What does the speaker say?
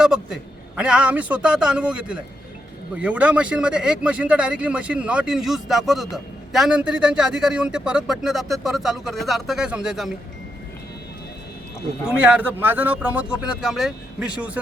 बघते आणि हा आम्ही स्वतः आता अनुभव घेतलेला आहे. एवढ्या मशीनमध्ये एक मशीन तर directly machine not in use दाखवत होतं. त्यानंतरही त्यांचे अधिकारी येऊन ते परत बटणं दाबतात, परत चालू करतात. याचा अर्थ काय समजायचा आम्ही? तुम्ही अर्ज, माझं नाव प्रमोद गोपीनाथ कांबळे, मी शिवसेना.